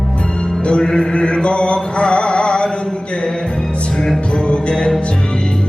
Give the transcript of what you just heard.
늙어가는 게 슬프겠지.